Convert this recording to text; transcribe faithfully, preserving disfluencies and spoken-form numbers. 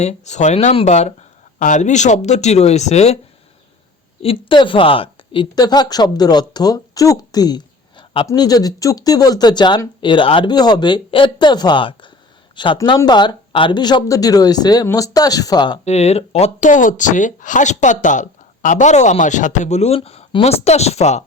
ছয় নাম্বার আরবি শব্দটি রয়েছে ইত্তেফাক। ইত্তেফাক শব্দের অর্থ চুক্তি। আপনি যদি চুক্তি বলতে চান, এর আরবি হবে ইত্তেফাক। সাত নাম্বার আরবি শব্দটি রয়েছে মুস্তাশফা। এর অর্থ হচ্ছে হাসপাতাল। আবারও আমার সাথে বলুন, মুস্তাশফা।